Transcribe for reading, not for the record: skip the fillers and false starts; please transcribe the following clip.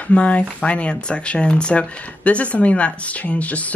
My finance section. So this is something that's changed just